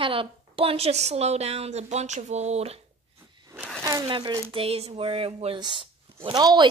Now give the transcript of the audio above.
Had a bunch of slowdowns, a bunch of old. I remember the days where it would always.